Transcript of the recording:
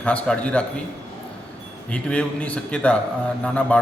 ખાસ કાળજી રાખવી. હીટવેવની શક્યતા નાના બાળકો.